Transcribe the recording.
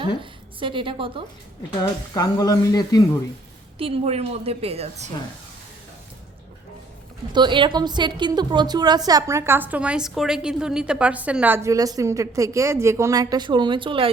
Set এটা কত? এটা কানগলা মিলিয়ে 3 ভরি। 3 ভরির মধ্যে পেয়ে যাচ্ছে। হ্যাঁ। তো এরকম সেট কিন্তু প্রচুর আছে, আপনারা কাস্টমাইজ করে কিন্তু নিতে পারছেন রাজ জুয়েলার্স লিমিটেড থেকে। যে কোনো একটা শোরুমে চলে।